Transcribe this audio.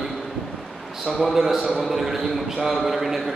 சகோதர சகோதரிகளையும் உற்றார் உறவினர்கள்.